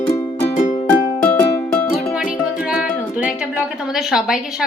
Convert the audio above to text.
Good morning বন্ধুরা, নতুন একটা ব্লগে তোমাদের সবাইকে।